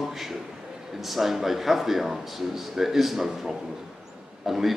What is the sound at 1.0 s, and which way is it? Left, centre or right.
A man's voice, centre.